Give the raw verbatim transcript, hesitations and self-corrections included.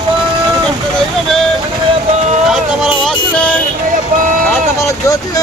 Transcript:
దైవమే, కాంతమలై వాసునే, కాంతమలై జ్యోతి.